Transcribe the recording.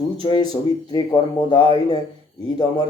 সূচয়ে সবিত্রে কর্মদায়িন ইদমর।